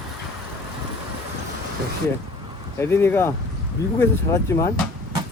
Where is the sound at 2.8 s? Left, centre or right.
Centre.